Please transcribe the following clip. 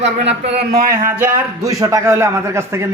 পারবেন আপনারা 9200 টাকা হলে আমাদের কাছ থেকে।